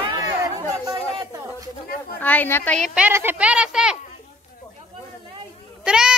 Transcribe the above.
Ay, Nata, espérese, espérese. 3.